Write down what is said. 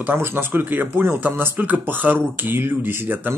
Потому что, насколько я понял, там настолько похорукие люди сидят, там.